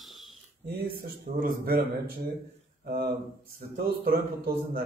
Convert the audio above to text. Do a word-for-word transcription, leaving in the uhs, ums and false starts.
И също разбираме, че а, света е устроен по този начин.